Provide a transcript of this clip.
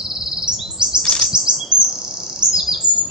(no speech)